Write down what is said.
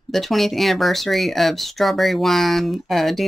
The 20th anniversary of Strawberry Wine,